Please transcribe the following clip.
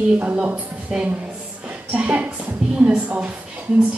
A lot of things. To hex a penis off means